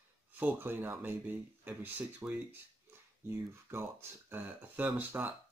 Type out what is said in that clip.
Full clean out maybe every 6 weeks. You've got a thermostat.